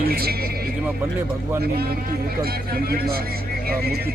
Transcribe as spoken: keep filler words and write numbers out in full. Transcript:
છે કે જેમાં બંને ભગવાનની મૂર્તિ એક જ મંદિરમાં અ, મૂર્તિ.